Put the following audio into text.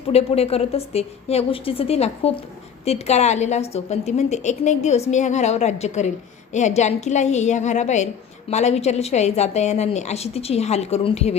पुढे पुढे करत असते. या गोष्टीचं तिला खूप तिटकारा आलेला असतो. पण ती म्हणते, एक ना एक दिवस मी ह्या घरावर राज्य करेल, ह्या जानकीलाही ह्या घराबाहेर मला विचारल्याशिवाय जाता येणार नाही, अशी तिची हाल करून ठेवेल.